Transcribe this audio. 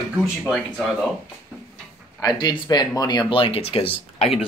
The Gucci blankets are, though. I did spend money on blankets because I can just